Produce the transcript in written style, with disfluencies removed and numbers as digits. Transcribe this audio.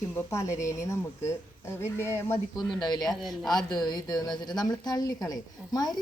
പലരേനും നമുക്ക് വലിയ മതിപ്പൊന്നും ഉണ്ടാവില്ല. അത് ഇത് എന്ന് വെച്ചിട്ട് നമ്മൾ തള്ളിക്കളയും.